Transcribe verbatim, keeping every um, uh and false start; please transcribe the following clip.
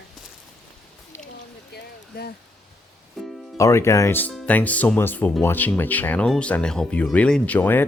Да. Alright guys, thanks so much for watching my channels and I hope you really enjoy it.